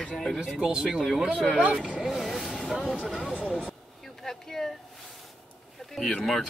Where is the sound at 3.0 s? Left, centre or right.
Centre.